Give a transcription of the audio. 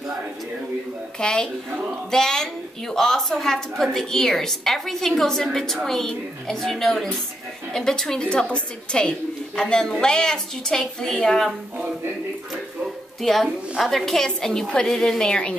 Okay? Then you also have to put the ears. Everything goes in between, as you notice, in between the double stick tape. And then last, you take the other kiss and you put it in there and